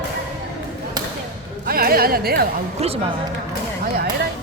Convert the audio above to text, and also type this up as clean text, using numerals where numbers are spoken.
아니, 아니야, 내가, 아, 그러지 마. 아니, 아이라인.